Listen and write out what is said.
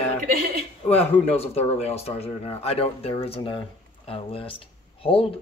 Look at it. Well, who knows if they're really All-Stars or not. I don't. There isn't a list. Hold.